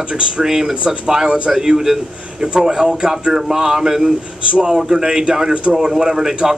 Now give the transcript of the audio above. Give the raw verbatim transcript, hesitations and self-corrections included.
Extreme and such violence at you, and you throw a helicopter at your mom and swallow a grenade down your throat and whatever they talk.